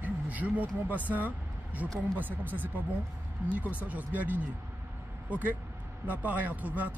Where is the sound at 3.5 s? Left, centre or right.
Centre.